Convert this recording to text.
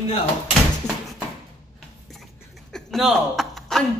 No. No. I'm